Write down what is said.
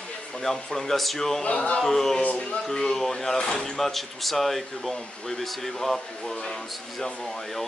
On est en prolongation ou qu'on est à la fin du match et tout ça, et que bon, on pourrait baisser les bras en se disant bon,